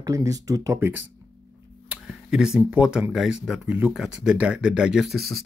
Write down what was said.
These two topics, it is important, guys, that we look at the digestive system.